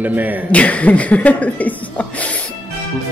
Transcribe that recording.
The man.